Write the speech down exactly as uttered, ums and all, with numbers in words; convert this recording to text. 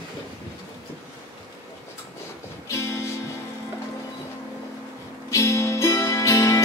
(no speech)